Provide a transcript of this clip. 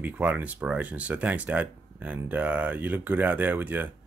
Be quite an inspiration. So thanks, Dad. And you look good out there with your